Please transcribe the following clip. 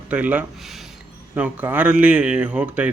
ಇಲ್ಲ, ನಾವು ಕಾರಲ್ಲಿ ಹೋಗ್ತಾ.